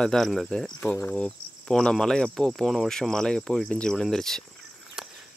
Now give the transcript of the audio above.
இதாக இருந்தது. இப்போது போன மழை அப்போது, போன வருஷம் மழை அப்போது இடிஞ்சு விழுந்துருச்சு.